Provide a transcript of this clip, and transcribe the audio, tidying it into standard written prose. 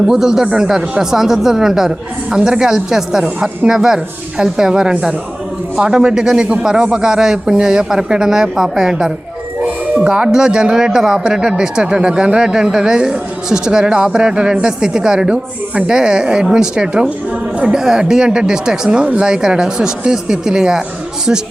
అనుభూతులతో ఉంటారు, ప్రశాంతతతో ఉంటారు, అందరికీ హెల్ప్ చేస్తారు. Hurt never help ever అంటారు. ఆటోమేటిక్గా నీకు పరోపకారాయ పుణ్యయ పరపీడనాయ పాపాయ అంటారు. గాడ్లో generator, operator, destructor అంటారు. జనరేటర్ అంటేనే సృష్టికారుడు, ఆపరేటర్ అంటే స్థితికారుడు అంటే అడ్మినిస్ట్రేటరు, డి అంటే డిస్ట్రక్షన్, లయకారుడు. సృష్టి స్థితి లయ. సృష్టి.